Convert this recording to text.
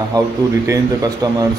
How to retain the customers.